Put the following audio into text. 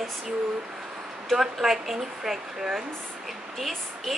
You don't like any fragrance, this